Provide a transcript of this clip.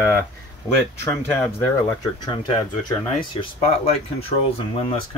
lit trim tabs there, electric trim tabs, which are nice. Your spotlight controls and windlass